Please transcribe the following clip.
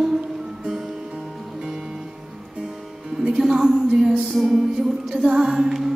Det kan aldrig göra så gjort det där.